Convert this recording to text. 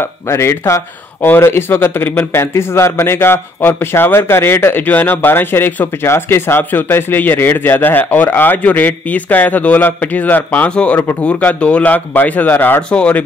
Rate था और इस वक्त तकरीबन 35,000 बनेगा। और पेशावर का रेट जो है ना 12 150 के हिसाब से होता है, इसलिए ये रेट ज़्यादा है। और आज जो रेट पीस का आया था 2,25,500 और पठूर का 2,22,800 और।